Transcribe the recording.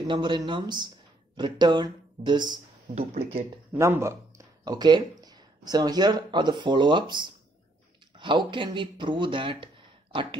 Number in nums, return this duplicate number. Okay, so now here are the follow-ups. How can we prove that at